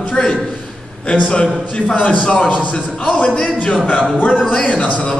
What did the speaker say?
the tree. And so she finally saw it. She says, oh, it did jump out, but where did it land? I said, I